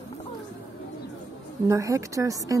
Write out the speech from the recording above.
No hectares.